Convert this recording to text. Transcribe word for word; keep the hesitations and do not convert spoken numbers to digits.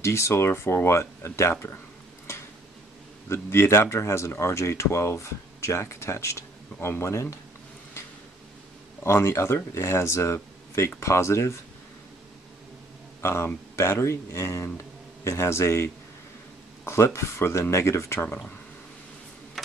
D-Solar four watt adapter. The, the adapter has an R J twelve jack attached on one end. On the other, it has a fake positive um, battery, and it has a clip for the negative terminal.